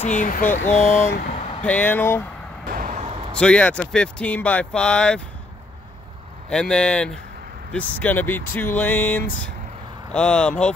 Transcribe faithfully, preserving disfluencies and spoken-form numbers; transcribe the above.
Foot long panel. So yeah, it's a fifteen by five. And then this is gonna be two lanes. Um, hopefully.